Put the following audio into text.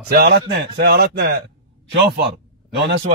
سيارتنا شوفر لون أسود.